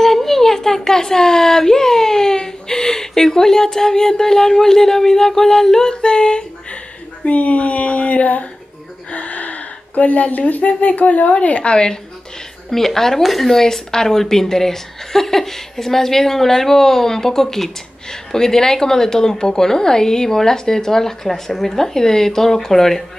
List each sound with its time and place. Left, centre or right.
0.0 s speech: centre; by 6.4 s left
7.2 s speech: left
12.6 s speech: centre